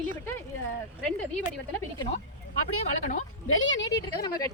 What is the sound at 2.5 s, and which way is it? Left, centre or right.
Speech, left.